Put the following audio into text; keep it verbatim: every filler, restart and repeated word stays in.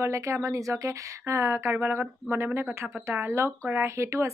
লৈকে আমাৰ নিজকে কাৰোবাৰ লগত মনে মনে কথা পতা, লগ কৰা, সেইটো।